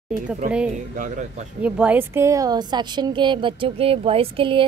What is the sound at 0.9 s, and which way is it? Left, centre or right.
Speech, right.